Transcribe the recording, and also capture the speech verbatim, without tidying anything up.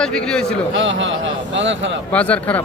বিক্রি হয়েছিল। হ্যাঁ হ্যাঁ হ্যাঁ, বাজার খারাপ। বাজার খারাপ।